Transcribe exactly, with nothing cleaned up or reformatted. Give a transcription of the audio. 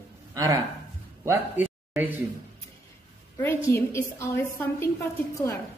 Ara, what is regime? Regime is always something particular.